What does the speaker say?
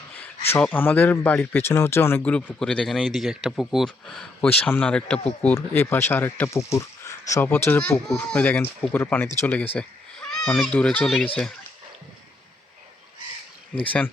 সব আমাদের বাড়ির পেছনে হচ্ছে অনেকগুলো পুকুরে, দেখেন এইদিকে একটা পুকুর, ওই সামনে আরেকটা পুকুর, এ পাশে আরেকটা পুকুর, সব হচ্ছে যে পুকুর। ওই দেখেন পুকুরের পানিতে চলে গেছে, অনেক দূরে চলে গেছে, দেখছেন।